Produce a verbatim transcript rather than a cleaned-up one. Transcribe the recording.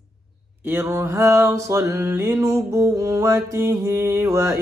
إرهاصا لنبوته.